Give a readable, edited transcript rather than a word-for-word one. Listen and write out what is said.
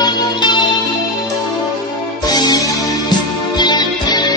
(no speech)